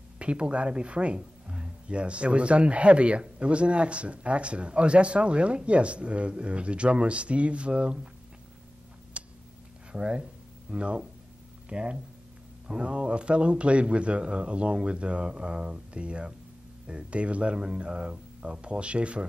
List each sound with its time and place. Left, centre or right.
0.2 s speech: right
9.1 s tick-tock: right
9.9 s speech: right